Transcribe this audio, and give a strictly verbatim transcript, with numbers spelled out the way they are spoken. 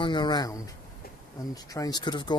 Around, and trains could have gone.